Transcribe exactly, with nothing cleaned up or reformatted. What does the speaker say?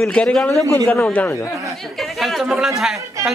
Quill गाना जो quill गाना जाना जो। कल चमकना छाए कल।